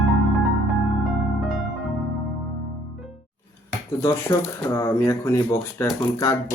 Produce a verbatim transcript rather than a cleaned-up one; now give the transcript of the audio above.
তো দর্শক, আমি এখন এই বক্সটা এখন কাটবো।